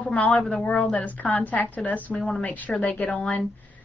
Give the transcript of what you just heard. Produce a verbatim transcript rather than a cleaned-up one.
From all over the world that has contacted us, and we want to make sure they get on.